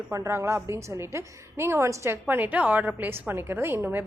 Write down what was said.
பண்ணுறாங்களா அப்படின்னு சொல்லிட்டு நீங்கள் ஒன்ஸ் செக் பண்ணிவிட்டு ஆர்டர் ப்ளேஸ் பண்ணிக்கிறது இன்னுமே.